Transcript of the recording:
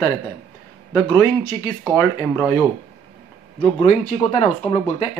रहता है। The growing chick is called embryo. जो ग्रोइंग चिक होता है ना उसको हम लोग बोलते हैं।